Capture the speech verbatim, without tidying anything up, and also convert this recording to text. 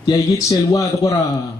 Tia igit selwa kora.